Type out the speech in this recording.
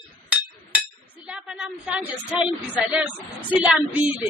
Silapha namhlanje sitshaya imbiza lezi, silambile.